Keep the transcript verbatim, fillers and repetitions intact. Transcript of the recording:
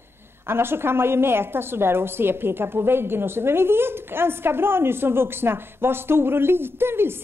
Annars så kan man ju mäta så där och se, peka på väggen och så. Men vi vet ganska bra nu som vuxna vad stor och liten vill.